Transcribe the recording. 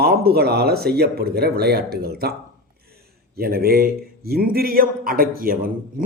பாம்புகளால் செய்யப்படுகிற விளையாட்டுகள் தான். எனவே இந்திரியம் அடக்கியவன்.